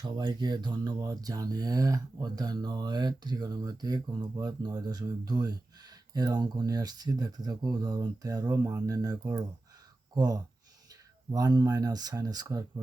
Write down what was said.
সবাইকে ধন্যবাদ জানিয়ে অধ্যায় 9 ত্রিকোণমিতিক অনুপাত 9.2 এর অঙ্ক নিয়ে আসছি, দেখতে থাকো। উদাহরণ 13, মান নির্ণয় করো। ক, 1 minus sine square.